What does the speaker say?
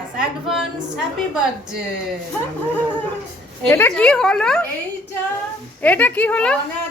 Advance happy birthday. এটা কি হলো? এইটা এটা কি হলো?